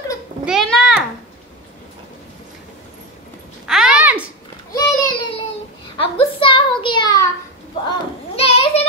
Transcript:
देना। अंश ले ले ले ले, अब गुस्सा हो गया। ऐसे।